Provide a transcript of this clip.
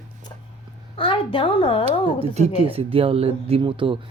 আর দাও না। দিতেছি, দেওয়া হলে দিমু তো।